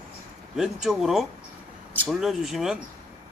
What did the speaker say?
왼쪽으로 돌려주시면.